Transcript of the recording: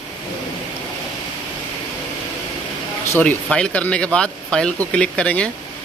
Sorry, file करने के बाद फाइल को क्लिक करेंगे।